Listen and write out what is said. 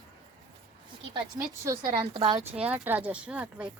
ఇంక ఈ పచ్చిమిర్చి చూసారు ఎంత బాగా వచ్చాయో. అటు రాజేష్ అటువైపు.